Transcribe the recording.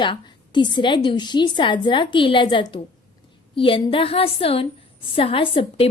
तिसऱ्या दिवशी साजरा केला जातो. यंदा हा सण 6 सप्टेंबर.